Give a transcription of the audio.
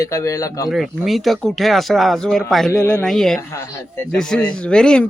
एका वेळेला काम ग्रेट. मी तर कुठे असं आजवर पाहिलेलं नाहीये. This is very.